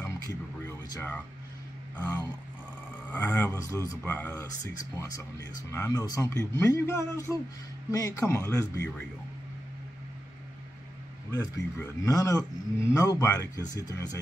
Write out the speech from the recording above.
I'm gonna keep it real with y'all. I have us losing by 6 points on this one. I know some people, man, you got us losing. Man, come on, let's be real. Let's be real. Nobody can sit there and say